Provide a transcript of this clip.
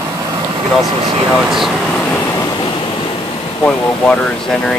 You can also see how it's the point where water is entering.